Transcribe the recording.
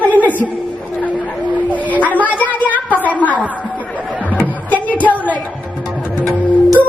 म्हणजे नशीब. आणि माझ्या आधी आप्पासाहेब महाराज त्यांनी ठेवलंय. तू.